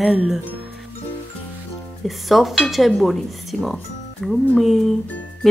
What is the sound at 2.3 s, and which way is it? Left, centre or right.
Speech, centre.